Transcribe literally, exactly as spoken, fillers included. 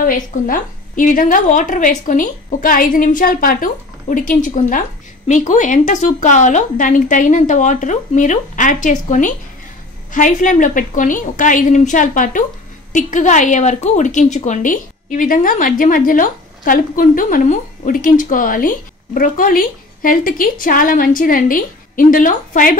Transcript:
వేసుకుందాం. ఈ విధంగా వాటర్ వేసుకొని ఒక ఐదు నిమిషాల పాటు ఉడికించుకుందాం. మీకు ఎంత సూప్ కావాలో దానికి తగినంత వాటరు మీరు యాడ్ చేసుకొని హై ఫ్లేమ్లో పెట్టుకొని ఒక ఐదు నిమిషాల పాటు థిక్గా అయ్యే వరకు ఉడికించుకోండి. ఈ విధంగా మధ్య మధ్యలో కలుపుకుంటూ మనము ఉడికించుకోవాలి. బ్రొకోలీ హెల్త్కి చాలా మంచిదండి. ఇందులో ఫైబర్